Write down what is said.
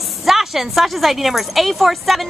Sasha, and Sasha's ID number is A47.